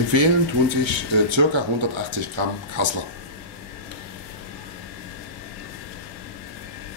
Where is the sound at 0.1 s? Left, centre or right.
Right.